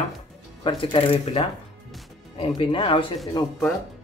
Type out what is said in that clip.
കുറച്ച് കറിവേപ്പില, പിന്നെ ആവശ്യത്തിന് ഉപ്പ്.